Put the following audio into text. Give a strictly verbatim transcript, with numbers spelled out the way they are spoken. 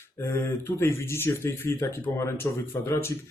E, Tutaj widzicie w tej chwili taki pomarańczowy kwadracik.